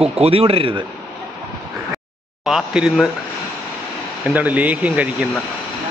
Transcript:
കൊതി വിടരുത്. പാത്തിരുന്ന് എന്താണ് ലേഹ്യം കഴിക്കുന്ന.